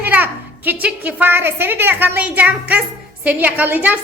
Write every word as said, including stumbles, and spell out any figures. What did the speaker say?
Mira, küçük fare, seni de yakalayacağım kız. Seni yakalayacağım.